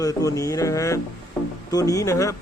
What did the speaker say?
เลยตัวนี้นะฮะ ตัวนี้นะฮะ